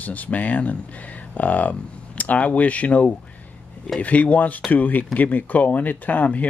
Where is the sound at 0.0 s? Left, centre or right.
Left.